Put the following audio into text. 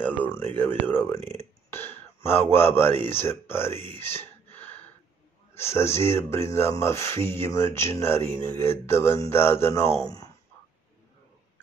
Allora nun hê capito proprio niente. Ma qua' Parisi e Parisi. Stasera brindammo a figliemo Gennarino che è diventato n'ommo.